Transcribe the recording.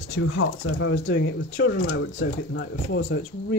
It's too hot, so if I was doing it with children, I would soak it the night before, so it's really